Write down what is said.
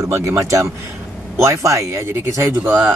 Berbagai macam WiFi ya. Jadi saya juga